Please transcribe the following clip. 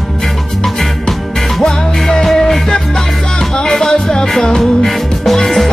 One day the battle over the.